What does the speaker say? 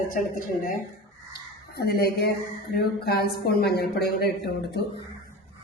അരച്ചെടുത്തിട്ടുണ്ട്. അതിലേക്ക് ഒരു 1/4 സ്പൂൺ മഞ്ഞൾപ്പൊടിയും കൂടെ ഇട്ട് കൊടുത്തു.